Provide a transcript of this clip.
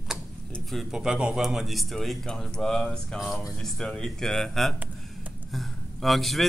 Et puis, pour pas qu'on voit mon historique quand je browse, quand mon historique, hein? Donc, je vais